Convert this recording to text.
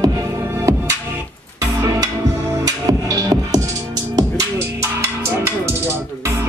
Photographer and videographer.